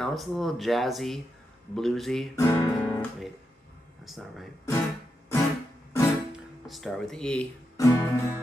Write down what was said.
It's a little jazzy, bluesy. Wait, that's not right. Start with the E.